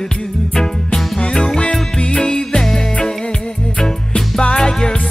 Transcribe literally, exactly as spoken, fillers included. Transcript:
Do, you will be there by your.